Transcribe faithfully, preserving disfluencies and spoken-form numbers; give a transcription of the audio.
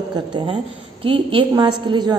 करते हैं कि एक मास के लिए जो।